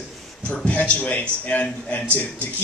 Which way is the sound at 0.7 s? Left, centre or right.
Left.